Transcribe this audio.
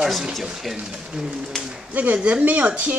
29天了。这个人没有贴。